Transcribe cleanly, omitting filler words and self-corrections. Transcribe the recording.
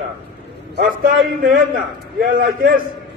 Αυτά είναι ένα, οι αλλαγές.